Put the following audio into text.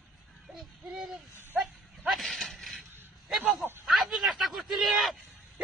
এই বাবু, আমি নাস্তা করছি রে।